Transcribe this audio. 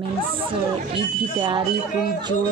Means Eid की तैयारी पूरी जोर।